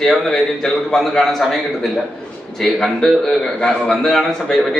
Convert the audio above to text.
ചെയ്യാവുന്ന കാര്യം ചിലർക്ക് വന്ന് കാണാൻ സമയം കിട്ടത്തില്ല. വന്ന് കാണാൻ പറ്റിയ.